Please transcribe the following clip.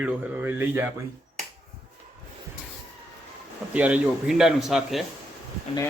હવે લઈ જાય પછી. અત્યારે જો ભીંડાનું શાક છે અને.